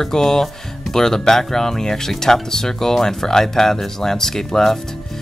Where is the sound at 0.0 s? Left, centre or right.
Centre.